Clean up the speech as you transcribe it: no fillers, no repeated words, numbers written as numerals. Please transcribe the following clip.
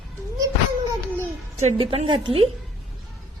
चड्डी पण घातली.